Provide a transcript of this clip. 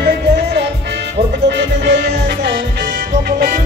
Te quiera, porque tú tienes belleza como la.